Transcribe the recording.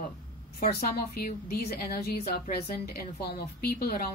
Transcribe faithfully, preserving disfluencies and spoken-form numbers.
For some of you, these energies are present in the form of people around.